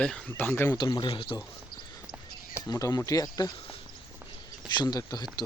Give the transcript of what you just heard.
ভাঙ্গার মতন মডেল হতো, মোটামুটি একটা সুন্দর একটা হতো।